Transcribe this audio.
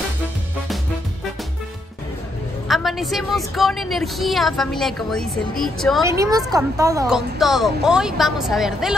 Amanecemos con energía, familia, como dice el dicho. Venimos con todo. Con todo. Hoy vamos a ver de